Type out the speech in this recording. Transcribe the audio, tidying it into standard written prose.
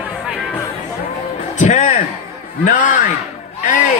10, 9, 8.